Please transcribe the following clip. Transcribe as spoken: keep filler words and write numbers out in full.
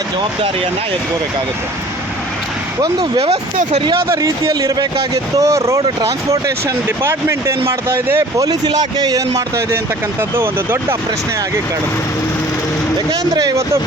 ಜವಾಬ್ದಾರಿಯನ್ನು ಎತ್ಕೋಬೇಕಾಗುತ್ತೆ. ಒಂದು ವ್ಯವಸ್ಥೆ ಸರಿಯಾದ ರೀತಿಯಲ್ಲಿ ಇರಬೇಕಾಗಿತ್ತು. Road transportation department ಏನು ಮಾಡ್ತಾ ಇದೆ, ಪೊಲೀಸ್ ಇಲಾಖೆ ಏನು ಮಾಡ್ತಾ ಇದೆ ಅಂತಕ್ಕಂಥದ್ದು ಒಂದು ದೊಡ್ಡ ಪ್ರಶ್ನೆಯಾಗಿ ಕಾಣುತ್ತೆ. ಯಾಕೆಂದರೆ ಇವತ್ತು.